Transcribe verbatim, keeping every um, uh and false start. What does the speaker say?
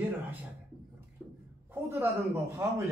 이해를 하셔야 돼요. 이렇게. 코드라는 건 화음을.